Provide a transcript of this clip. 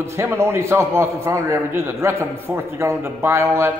It's him and only South Boston Foundry ever did that. The rest of them forced the government to buy all that.